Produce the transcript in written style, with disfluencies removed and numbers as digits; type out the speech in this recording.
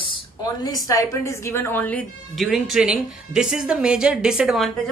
Only stipend is given only during training. This is the major disadvantage.